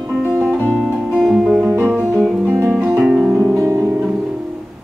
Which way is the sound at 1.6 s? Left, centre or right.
Right.